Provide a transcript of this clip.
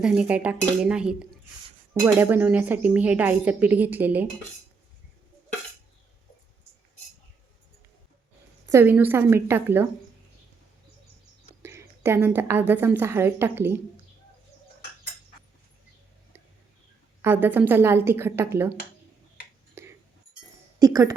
धने काय टाकलेले नाहीत. वड्या बनवण्यासाठी मी हे डाळीचं पीठ घेतलेले. चवीनुसार मीठ टाकलं. त्यानंतर अर्धा चमचा हळद टाकली, अर्धा चमचा लाल तिखट टाकलं. तिखट.